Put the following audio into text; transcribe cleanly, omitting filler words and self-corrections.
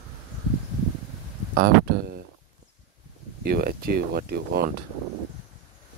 After you achieve what you want.